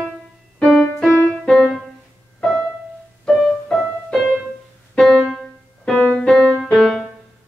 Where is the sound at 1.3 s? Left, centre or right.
Centre.